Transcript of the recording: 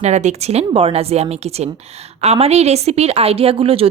আপনারা দেখছিলেন বর্ণাজ yummy kitchen. আমার এই রেসিপির আইডিয়াগুলো যদি